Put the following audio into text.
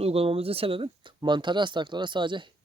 Uygulamamızın sebebi mantarlı hastalıklara sadece.